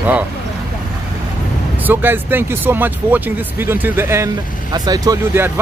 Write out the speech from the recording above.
Wow. So guys, thank you so much for watching this video until the end. As I told you, the